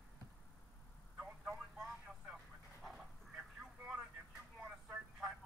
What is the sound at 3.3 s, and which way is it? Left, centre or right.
Vehicle, centre.